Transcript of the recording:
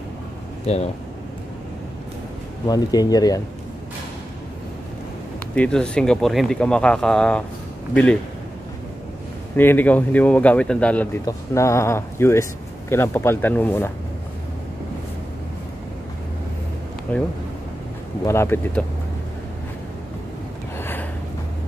Yan o. Money changer yan. Dito sa Singapore, hindi ka makakabili. Hindi mo magamit ang dollar dito na US. Kailangan papalitan mo muna. Ayun. Malapit dito.